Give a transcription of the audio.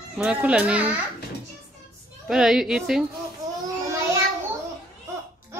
Mnakula nini? What are you eating? Mama yangu.